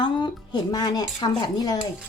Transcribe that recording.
องเห็นมาเนี่ยทำแบบนี้เลย